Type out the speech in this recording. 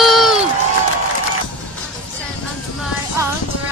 Stand under my umbrella.